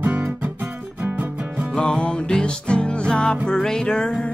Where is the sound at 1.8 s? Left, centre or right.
Centre.